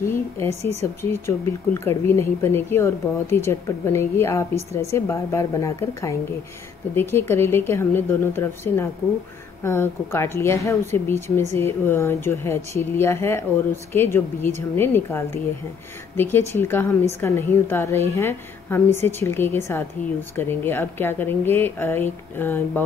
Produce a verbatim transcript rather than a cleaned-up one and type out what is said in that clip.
ऐसी सब्जी जो बिल्कुल कड़वी नहीं बनेगी और बहुत ही झटपट बनेगी। आप इस तरह से बार बार बनाकर खाएंगे। तो देखिए करेले के हमने दोनों तरफ से नाकू को काट लिया है, उसे बीच में से जो है छील लिया है और उसके जो बीज हमने निकाल दिए हैं। देखिए छिलका हम इसका नहीं उतार रहे हैं, हम इसे छिलके के साथ ही यूज़ करेंगे। अब क्या करेंगे, एक बाउल।